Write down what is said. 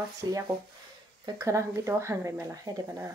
Siliya ko. Khwna hwnkhe to Hangrai mela hai de bana.